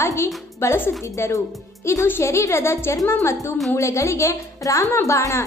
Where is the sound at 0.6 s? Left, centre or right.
Left.